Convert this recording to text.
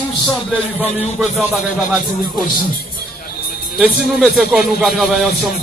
Nou sanblé vivan, mé nou pé fè an bagay ba Matinik osi. É si nou mété kò nou ka travay ansanm.